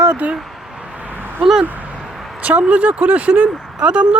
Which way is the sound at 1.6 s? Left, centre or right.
Right.